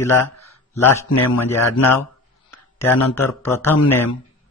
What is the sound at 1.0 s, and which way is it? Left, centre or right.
Speech, left.